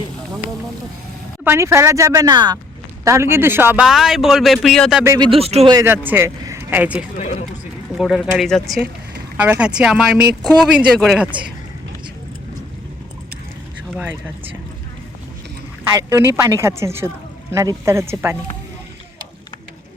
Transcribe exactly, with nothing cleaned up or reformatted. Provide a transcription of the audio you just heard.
পানি ফেলা যাবে না, তাহলে কিন্তু সবাই বলবে প্রিয়তা বেবি দুষ্টু হয়ে যাচ্ছে। এই যে গোড়ার গাড়ি যাচ্ছে, আমরা খাচ্ছি। আমার মেয়ে খুব এনজয় করে খাচ্ছে, সবাই খাচ্ছে, আর উনি পানি খাচ্ছেন শুধু, না ইফতার হচ্ছে পানি।